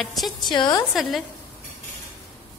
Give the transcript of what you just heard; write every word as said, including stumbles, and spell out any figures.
அச்சச்சோ சொல்லு.